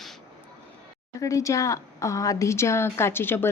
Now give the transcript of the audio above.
माझ्याकडे ज्या आधी ज्या काचेच्या.